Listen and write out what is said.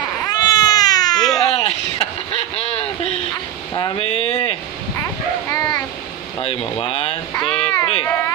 Yeah! Kami! Tayo mo. 1, 2, 3.